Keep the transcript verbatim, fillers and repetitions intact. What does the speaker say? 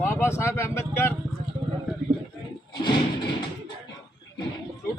Babasaheb Ambedkar.